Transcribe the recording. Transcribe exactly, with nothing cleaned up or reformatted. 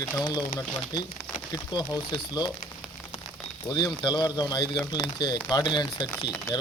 టౌన్లో ఉన్నటువంటి టిడ్కో హౌసెస్లో ఉదయం తెల్లవారుజామున ఐదు గంటల నుంచే cordon and search.